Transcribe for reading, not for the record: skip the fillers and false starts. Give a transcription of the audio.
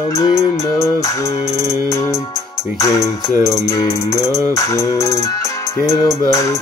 Me nothing. You can't tell me nothing. Can't nobody.